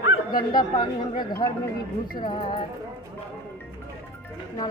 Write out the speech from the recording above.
गंदा पानी हमारे घर में भी घुस रहा है।